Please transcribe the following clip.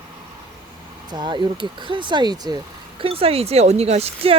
자, 요렇게 큰 사이즈에 언니가 식재.